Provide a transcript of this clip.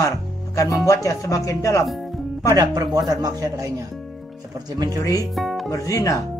Akan membuatnya semakin dalam pada perbuatan maksiat lainnya, seperti mencuri, berzina,